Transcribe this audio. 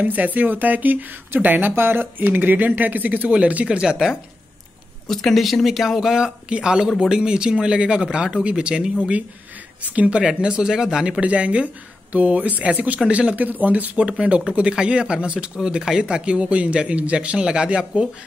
ऐसे होता है कि जो डायनापार इंग्रेडिएंट है किसी किसी को एलर्जी कर जाता है, उस कंडीशन में क्या होगा कि all over body में इचिंग होने लगेगा, घबराहट होगी, बेचैनी होगी, स्किन पर रेडनेस हो जाएगा, दाने पड़ जाएंगे। तो इस ऐसी कुछ कंडीशन लगती है तो on the spot अपने डॉक्टर को दिखाइए या फार्मासिस्ट को दिखाइए ताकि वो कोई इंजेक्शन लगा दे आपको।